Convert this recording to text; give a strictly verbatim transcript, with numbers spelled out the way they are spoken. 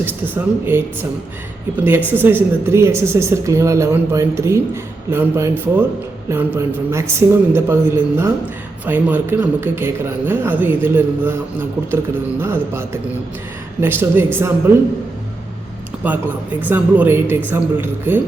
Sixth sum, eighth sum. இப்போ இந்த exercise, இந்த த்ரீ எக்ஸசைஸ் இருக்கு இல்லைங்களா? Eleven point three, eleven point four, eleven point five. Maximum இந்த பகுதியிலேருந்து தான் ஃபைவ் மார்க்கு நமக்கு கேட்குறாங்க. அது இதிலிருந்து தான் நான் கொடுத்துருக்கிறது தான், அது பார்த்துக்குங்க. நெக்ஸ்ட் வந்து எக்ஸாம்பிள் பார்க்கலாம். எக்ஸாம்பிள் ஒரு எயிட் எக்ஸாம்பிள் இருக்குது.